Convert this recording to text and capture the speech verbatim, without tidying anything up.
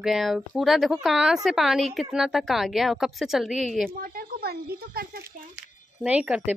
गया पूरा। देखो कहाँ से पानी कितना तक आ गया और कब से चल रही है ये। मोटर को बंद भी तो कर सकते हैं। नहीं करते।